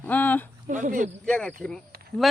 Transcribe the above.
มันมีเลี้ยงไอ้ถิ่ม เ